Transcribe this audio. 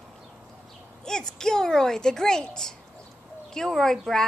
It's Gilroy the Great! Gilroy.